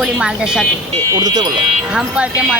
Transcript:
মাদ্রাসাতে। উর্দুতে বলো। हम पढ़ते।